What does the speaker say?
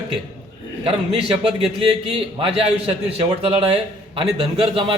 कारण मी शपथ घेतली आहे की माझ्या आयुष्यातील शेवटचा लढा आहे आणि धनगर जमात.